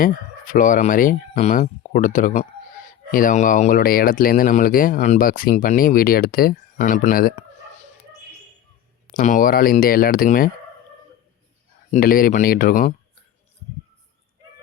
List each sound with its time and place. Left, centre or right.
0.0 s speech: left
9.1 s speech: left
11.9 s speech: left